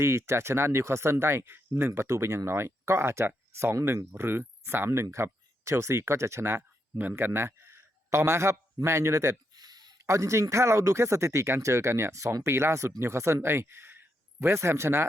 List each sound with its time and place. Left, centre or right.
0.0 s speech: right
4.9 s speech: right
6.6 s speech: right
9.5 s a sound: right
10.1 s speech: right